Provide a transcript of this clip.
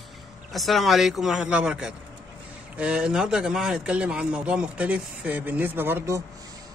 السلام عليكم ورحمة الله وبركاته. النهارده يا جماعة هنتكلم عن موضوع مختلف بالنسبة برضه.